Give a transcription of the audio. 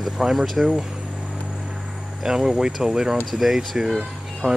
The primer too, and I'm going to wait till later on today to prime.